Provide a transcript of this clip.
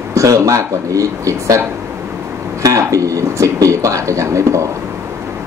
เพิ่มมากกว่านี้อีกสัก 5 ปี 10 ปีก็อาจจะยังไม่พอ